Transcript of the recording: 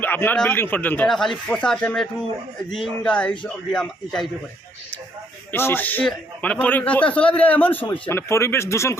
আপনার বিল্ডিং পর্যন্ত। এরা খালি পোষা টমেটো, জিঙ্গা এইসব দিয়া ইটাইটি করে। ইস, ইস। মানে রাস্তা চলাফেরা এমন সমস্যা। মানে পরিবেশ দূষণ।